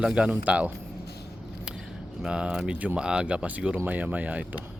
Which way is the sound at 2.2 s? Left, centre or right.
Centre.